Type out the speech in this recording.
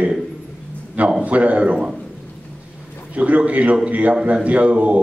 No, fuera de broma. Yo creo que lo que ha planteado